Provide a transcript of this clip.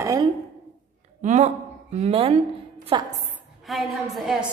المؤمن فأس. هاي الهمزة إيش؟